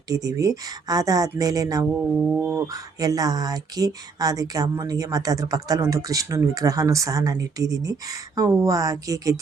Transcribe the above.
ಇಟ್ಟಿದ್ದೀವಿ. ಅದಾದಮೇಲೆ ನಾವು ಹೂವು ಎಲ್ಲ ಹಾಕಿ ಅದಕ್ಕೆ ಅಮ್ಮನಿಗೆ ಮತ್ತು ಅದ್ರ ಪಕ್ಕದಲ್ಲಿ ಒಂದು ಕೃಷ್ಣನ ವಿಗ್ರಹನೂ ಸಹ ನಾನು ಇಟ್ಟಿದ್ದೀನಿ. ಹೂವು ಹಾಕಿ.